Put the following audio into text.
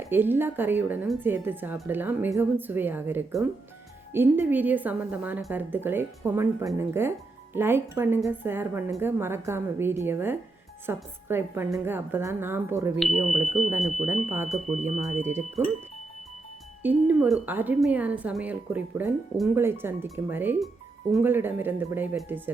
எல்லா கறியுடனும் சேர்த்து சாப்பிடலாம், மிகவும் சுவையாக இருக்கும். இந்த வீடியோ சம்பந்தமான கருத்துக்களை கமெண்ட் பண்ணுங்கள், லைக் பண்ணுங்கள், ஷேர் பண்ணுங்கள். மறக்காமல் வீடியோவை சப்ஸ்கிரைப் பண்ணுங்கள். அப்போ தான் நான் போடுற வீடியோ உங்களுக்கு உடனுக்குடன் பார்க்கக்கூடிய மாதிரி இருக்கும். இன்னும் ஒரு அருமையான சமையல் குறிப்புடன் உங்களை சந்திக்கும் வரை உங்களிடமிருந்து விடைபெற்று.